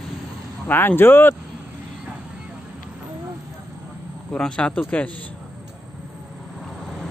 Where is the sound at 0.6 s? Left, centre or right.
Left.